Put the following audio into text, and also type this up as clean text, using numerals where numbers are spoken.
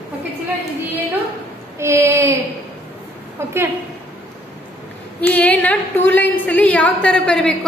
Okay children, ಇದು ಏನು? A. Okay, ಈ ಎನ ಟೂ ಲೈನ್ಸ್ ಅಲ್ಲಿ ಯಾವ ತರ ಬರಬೇಕು?